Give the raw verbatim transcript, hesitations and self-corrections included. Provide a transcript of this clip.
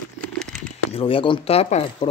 Y lo voy a contar para el próximo.